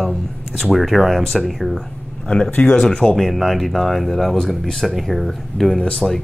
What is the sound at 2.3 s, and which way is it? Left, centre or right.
Speech, left.